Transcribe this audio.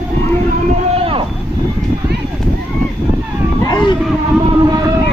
Rambabu గారు.